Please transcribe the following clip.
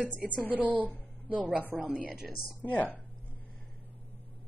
It's a little rough around the edges. Yeah.